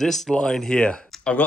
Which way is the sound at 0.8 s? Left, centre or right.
Left.